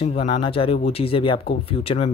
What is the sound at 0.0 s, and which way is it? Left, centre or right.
Speech, left.